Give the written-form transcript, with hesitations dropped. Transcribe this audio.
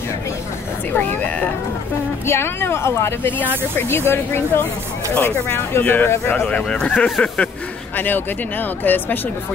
Let's see where you at. Yeah, I don't know a lot of videographers. Do you go to Greenville? Or like around? You'll go wherever? I go wherever. I know, good to know, because especially before.